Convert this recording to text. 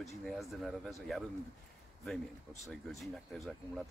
Godziny jazdy na rowerze, ja bym wymienił po 3 godzinach, także akumulator.